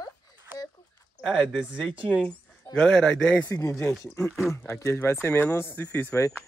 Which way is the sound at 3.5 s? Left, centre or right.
Left.